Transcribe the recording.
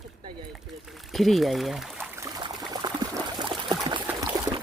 그래야, 예.